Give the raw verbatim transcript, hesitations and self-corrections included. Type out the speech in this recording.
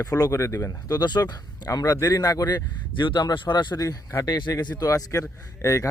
Follow করে দিবেন। তো দর্শক, আমরা দেরি না করে, যেহেতু আমরা সরাসরি ঘাটে এসে গেছি, তো আজকের এই।